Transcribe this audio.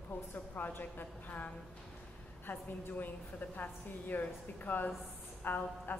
Poster project that PAMM has been doing for the past few years, because as